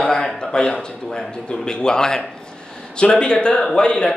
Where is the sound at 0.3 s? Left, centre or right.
Centre.